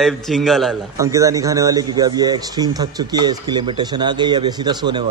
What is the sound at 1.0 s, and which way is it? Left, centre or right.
A man's voice, centre.